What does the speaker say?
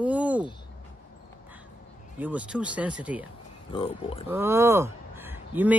Ooh, you was too sensitive. Oh, boy. Oh, you mean?